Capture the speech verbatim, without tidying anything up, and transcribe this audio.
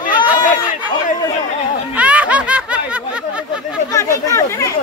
Okay, okay, okay. Likod, likod, likod, likod, likod.